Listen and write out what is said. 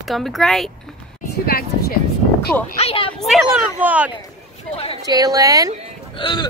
It's gonna be great. 2 bags of chips. Cool. I have Say hello to the vlog. Jalen.